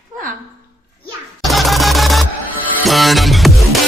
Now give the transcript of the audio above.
Yeah.